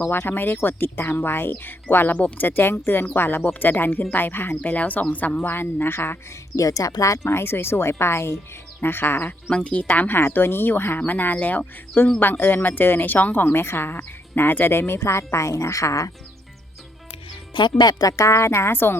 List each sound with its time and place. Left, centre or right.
0.1 s speech: left
4.7 s speech: left
6.6 s speech: left
7.3 s speech: left
8.8 s speech: left
9.5 s speech: left
9.9 s speech: left
12.2 s speech: left
18.2 s a woman's voice: left
18.7 s speech: left